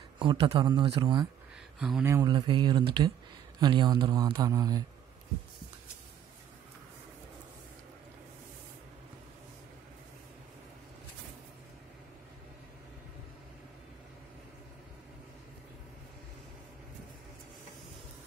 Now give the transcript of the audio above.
கூட்டை திறந்து வச்சுருவேன். அவனே உள்ளே போய் இருந்துட்டு வெளியே வந்துடுவான் தானாகவே.